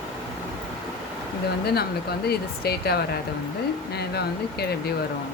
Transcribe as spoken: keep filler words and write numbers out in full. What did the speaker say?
இது வந்து நம்மளுக்கு வந்து இது ஸ்ட்ரெயிட்டாக வராது, வந்து மேலே வந்து கீழே எப்படி வரும்.